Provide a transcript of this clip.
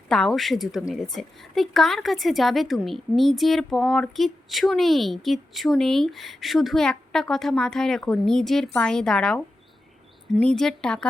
তাও সে জুতো মেরেছে। তাই কার কাছে যাবে তুমি? নিজের পর কিচ্ছু নেই, কিচ্ছু নেই। শুধু একটা কথা মাথায় রাখো, নিজের পায়ে দাঁড়াও, নিজের টাকা।